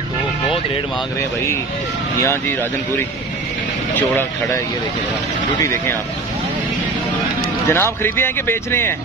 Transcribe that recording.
तो बहुत रेट मांग रहे हैं भाई। यहाँ जी राजनपुरी चौड़ा खड़ा है, ये देखें जरा ब्यूटी देखें आप। जनाब खरीदे हैं कि बेच रहे हैं?